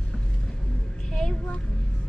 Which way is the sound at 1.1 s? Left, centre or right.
Centre.